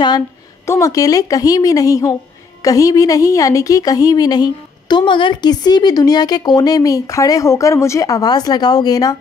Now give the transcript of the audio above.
जान, तुम अकेले कहीं भी नहीं हो, कहीं भी नहीं, यानी कि कहीं भी नहीं। तुम अगर किसी भी दुनिया के कोने में खड़े होकर मुझे आवाज़ लगाओगे ना,